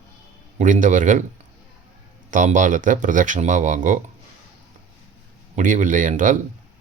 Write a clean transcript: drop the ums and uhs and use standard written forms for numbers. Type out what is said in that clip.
முடிந்தவர்கள் தாம்பாளத்தை பிரதட்சணமாக வாங்கோ. முடியவில்லை என்றால்